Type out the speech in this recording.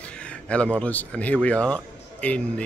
Hello modelers, and here we are in